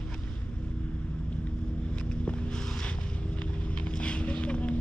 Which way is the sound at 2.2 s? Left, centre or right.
Left.